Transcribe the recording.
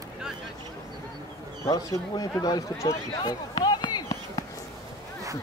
Šta se bunite, dali ste 4, šta?